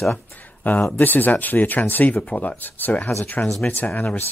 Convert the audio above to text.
This is actually a transceiver product, so it has a transmitter and a receiver.